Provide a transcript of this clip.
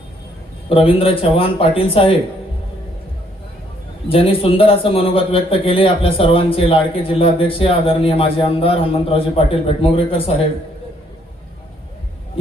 रवींद्र चव्हाण पाटील साहेब, ज्यांनी सुंदर असं मनोगत व्यक्त केले, आपल्या सर्वांचे लाडके जिल्हाध्यक्ष आदरणीय माजी आमदार हनुमंतरावजी पाटील बेटमोगरेकर साहेब.